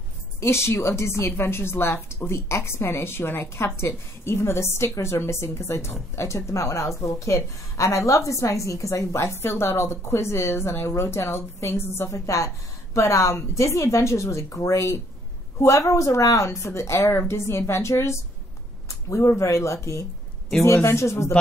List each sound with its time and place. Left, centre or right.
0.4 s a woman's voice: left